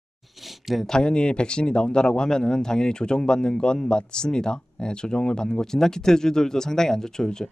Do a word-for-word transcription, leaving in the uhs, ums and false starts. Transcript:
네, 당연히 백신이 나온다라고 하면은 당연히 조정받는 건 맞습니다. 네, 조정을 받는 거, 진단키트주들도 상당히 안 좋죠, 요즘.